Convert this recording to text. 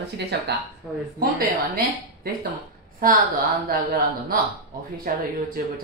ろしいでしょうか。そうですね。本編はね、ぜひともサードアンダーグラウンドのオフィシャル YouTube。